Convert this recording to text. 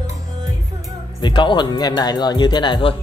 Vì cấu hình em này là như thế này thôi.